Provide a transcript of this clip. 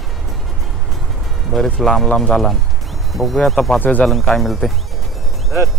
बरेच लांब लांब झाला. बघूया आता पाचव्या झालं काय मिळते.